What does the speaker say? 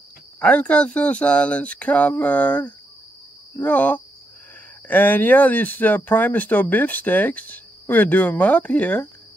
I've got those islands covered. Yeah. And yeah, these Primest old beefsteaks, we're going to do them up here.